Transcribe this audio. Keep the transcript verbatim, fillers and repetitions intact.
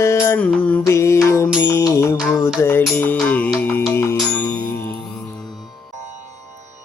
அன்பே மேவுதலே.